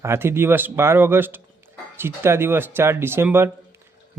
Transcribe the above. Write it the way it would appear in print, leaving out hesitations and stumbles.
હાથી દિવસ 12 ઓગસ્ટ, ચિત્તા દિવસ 4 ડિસેમ્બર.